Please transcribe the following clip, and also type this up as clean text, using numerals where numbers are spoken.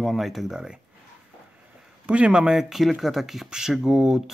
i tak dalej. Później mamy kilka takich przygód.